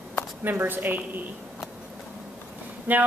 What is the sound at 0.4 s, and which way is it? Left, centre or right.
Speech, right.